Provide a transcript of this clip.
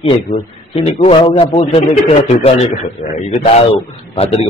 Iya Gus, sini ku wau ngapunten niku duka niku. Ya, iku tahu. Batur.